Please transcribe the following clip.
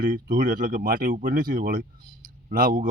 ધૂળ એટલે કે માટી ઉપર નથી વળી ના ઉગ.